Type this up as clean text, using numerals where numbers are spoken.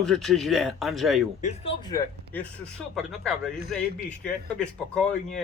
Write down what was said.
Dobrze czy źle, Andrzeju? Jest dobrze, jest super, naprawdę, jest zajebiście, sobie spokojnie.